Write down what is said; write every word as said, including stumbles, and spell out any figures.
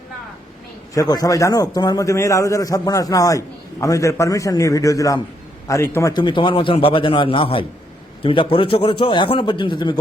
না, নেই। শেখো, সবাই জানো, তোমার মধ্যে মেয়ের আরো যেন সর্বনাশ না হয়, আমি এদের পারমিশন নিয়ে ভিডিও দিলাম। আর এই তোমার তুমি তোমার মতন বাবা যেন আর না হয়। তুমি যা করেছো করেছো, এখনো পর্যন্ত তুমি।